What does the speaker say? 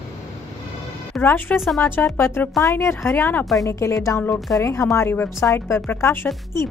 राष्ट्रीय समाचार पत्र पायनियर हरियाणा पढ़ने के लिए डाउनलोड करें हमारी वेबसाइट पर प्रकाशित ई।